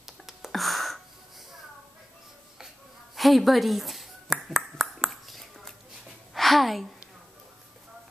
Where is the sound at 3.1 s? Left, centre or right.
Centre.